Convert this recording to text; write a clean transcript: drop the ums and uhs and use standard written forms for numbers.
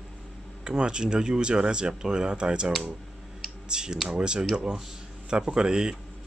咁啊，轉咗 U 之後呢，就入到去啦，但係就前後有少少喐咯。但係不過你。